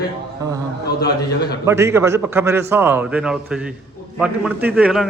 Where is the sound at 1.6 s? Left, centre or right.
Centre.